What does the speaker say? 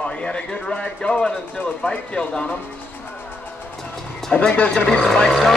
He had a good ride going until a bike killed on him. I think there's going to be some bikes.